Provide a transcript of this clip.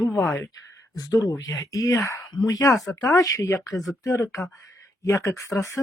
Вбивають здоров'я. І моя задача як езотерика, як екстрасенса,